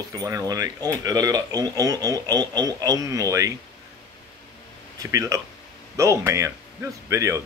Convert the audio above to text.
The one and only Kippy Love. Oh man, this video is